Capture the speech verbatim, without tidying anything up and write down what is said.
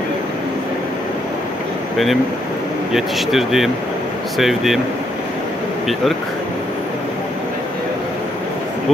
Benim yetiştirdiğim, sevdiğim bir ırk.